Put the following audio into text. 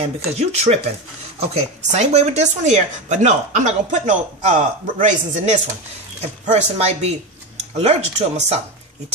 Because you tripping. Okay, same way with this one here. But no, I'm not going to put no raisins in this one. If a person might be allergic to them or something. You